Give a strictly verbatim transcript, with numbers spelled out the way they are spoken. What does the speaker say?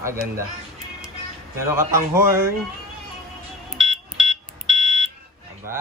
Napakaganda. Meron ka pang horn. Aba.